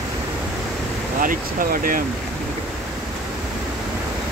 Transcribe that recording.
Barichara dam.